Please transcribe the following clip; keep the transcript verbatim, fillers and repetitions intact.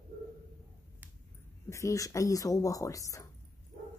مفيش اي صعوبة خالص.